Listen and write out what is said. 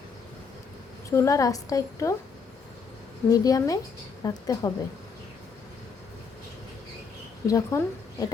চুলার আঁচটা একটু মিডিয়ামে রাখতে হবে। যখন এটা